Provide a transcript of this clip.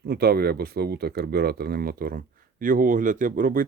Ну, Таврія або Славута карбюраторним мотором. Його огляд я робити.